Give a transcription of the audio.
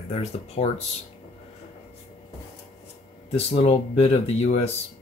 There's the ports. This little bit of the